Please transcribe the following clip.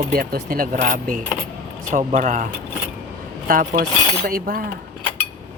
Kubyertos nila, grabe. Sobra. Tapos, iba-iba.